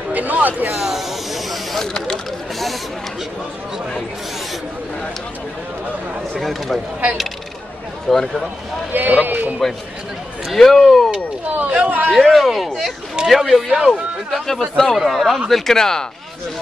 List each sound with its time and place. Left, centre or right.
0.1 s a sound: right
0.7 s mechanisms: centre
6.4 s speech: centre
8.1 s speech: centre
8.9 s speech: right
10.5 s speech: centre
11.5 s speech: right
12.1 s speech: centre